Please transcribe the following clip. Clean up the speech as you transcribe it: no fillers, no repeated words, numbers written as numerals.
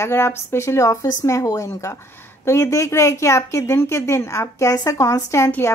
अगर आप specially office में हो इनका, तो ये देख रहे हैं कि आपके दिन के दिन आप कैसा कॉन्स्टेंटली।